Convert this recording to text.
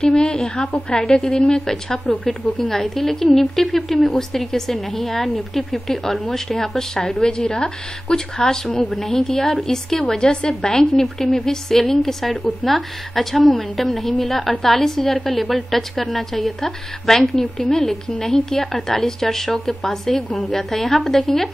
में यहाँ पर फ्राइडे के दिन में एक अच्छा प्रॉफिट बुकिंग आई थी, लेकिन निफ्टी 50 में उस तरीके से नहीं आया। निफ्टी 50 ऑलमोस्ट यहाँ पर साइडवेज ही रहा, कुछ खास मूव नहीं किया और इसके वजह से बैंक निफ्टी में भी सेलिंग के साइड उतना अच्छा मोमेंटम नहीं मिला। 48,000 का लेवल टच करना चाहिए था बैंक निफ्टी में, लेकिन नहीं किया, 48,100 के पास से ही घूम गया था। यहाँ पर देखेंगे।